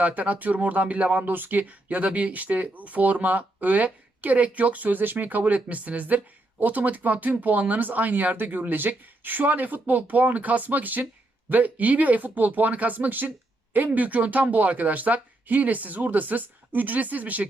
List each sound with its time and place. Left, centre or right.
0.0 s speech: right
1.2 s speech: right